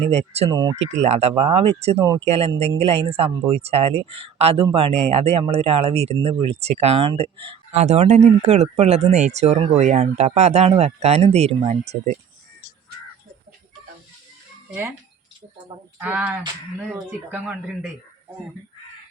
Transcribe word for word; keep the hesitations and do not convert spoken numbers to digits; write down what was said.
വെച്ച് നോക്കിയിട്ടില്ല. അഥവാ വെച്ച് നോക്കിയാൽ എന്തെങ്കിലും അതിന് സംഭവിച്ചാൽ അതും പണിയായി. അത് നമ്മളൊരാളെ വിരുന്ന് വിളിച്ച് കാണ്ട്. അതുകൊണ്ട് തന്നെ എനിക്ക് എളുപ്പമുള്ളത് നെയ്ച്ചോറും കോഴിയാണ് കേട്ടോ. അപ്പോൾ അതാണ് വെക്കാനും തീരുമാനിച്ചത്. ഏ ആ ഇന്ന് ചിക്കൻ കൊണ്ടുവരണ്ടേ.